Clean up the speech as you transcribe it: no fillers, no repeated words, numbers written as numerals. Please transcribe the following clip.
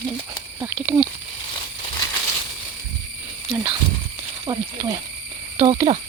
പറിക്കട്ടെ ഞാൻ. കണ്ടോ, ഉറങ്ങിപ്പോയോ? തോക്കിലോ?